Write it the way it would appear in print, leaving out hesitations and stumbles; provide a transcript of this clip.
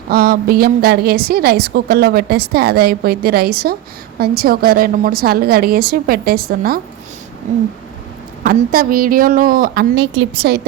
బియ్యం కడిగేసి రైస్ కుక్కర్లో పెట్టేస్తే అది అయిపోయింది రైస్. మంచిగా ఒక 2-3 సార్లు కడిగేసి పెట్టేస్తున్నా. అంత వీడియోలో అన్ని క్లిప్స్ అయితే.